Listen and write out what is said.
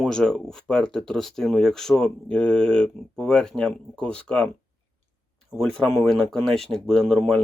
Може вперти тростину. Якщо поверхня ковска, вольфрамовий наконечник буде нормально.